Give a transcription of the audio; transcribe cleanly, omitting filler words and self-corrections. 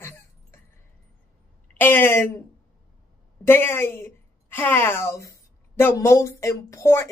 And they have the most important